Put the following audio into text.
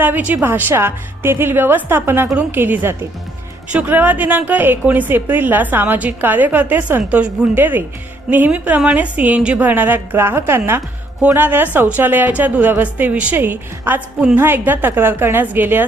करावीची भाषा तेथील व्यवस्थापनाकडून केली जाते. शुक्रवार दिनांक 19 एप्रिलला सामाजिक कार्यकर्ते संतोष भुंडेरे नेहमीप्रमाणे सीएनजी भरणाऱ्या ग्राहकांना होणाऱ्या शौचालयाच्या दुरवस्थेविषयी आज पुन्हा एकदा तक्रार करण्यास गेले.